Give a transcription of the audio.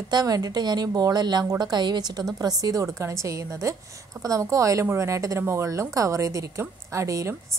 എത്താൻ വേണ്ടിയിട്ട് ഞാൻ ഈ ബോളെല്ലാം കൂടെ കൈ വെച്ചിട്ടൊന്ന് പ്രസ് ചെയ്ത് കൊടുക്കുകയാണ് ചെയ്യുന്നത്. അപ്പോൾ നമുക്ക് ഓയിൽ മുഴുവനായിട്ട് ഇതിന് മുകളിലും കവർ ചെയ്തിരിക്കും, അടിയിലും.